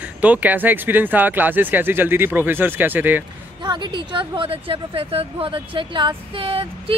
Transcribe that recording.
तो कैसा एक्सपीरियंस था, क्लासेस कैसी चलती थी, प्रोफेसर्स कैसे थे? यहाँ के टीचर्स बहुत अच्छे हैं, प्रोफेसर्स बहुत अच्छे हैं, क्लासेस।